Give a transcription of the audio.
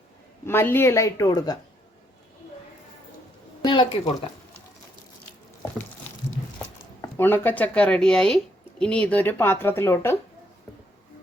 മല്ലിയില ഇട്ട് കൊടുക്കാം. ഇളക്കി കൊടുക്കാം. ഉണക്കച്ചക്ക റെഡിയായി. ഇനി ഇതൊരു പാത്രത്തിലോട്ട്.